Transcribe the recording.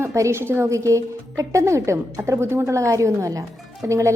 പരീക്ഷിച്ച് നോക്കിക്കേ, പെട്ടെന്ന് കിട്ടും. അത്ര ബുദ്ധിമുട്ടുള്ള കാര്യമൊന്നുമല്ല. അപ്പം നിങ്ങൾ.